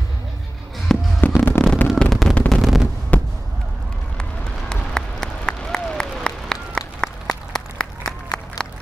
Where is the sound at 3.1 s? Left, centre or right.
Left.